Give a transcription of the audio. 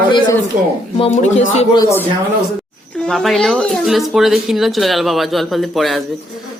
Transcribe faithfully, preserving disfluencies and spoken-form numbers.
মামুড়ি খেয়ে শুয়ে পড়েছে। বাবা এলো, স্কুলে পড়ে দেখিয়ে নিল, চলে গেল বাবা, জল ফল দিয়ে পরে আসবে।